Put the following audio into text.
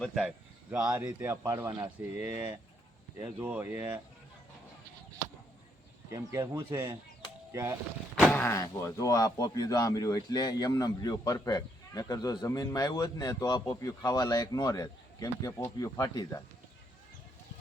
બતાય. જો આ રીતે આ પાડવાના છે. એ જો એ કેમ કે શું છે કે જો આ પોપિયું જો આમ રહ્યું એટલે એમને રહ્યું પરફેક્ટ. નકર જો જમીનમાં આવ્યું હોત ને તો આ પોપિયું ખાવા લાયક ન રહેત, કેમ કે પોપિયું ફાટી જાય.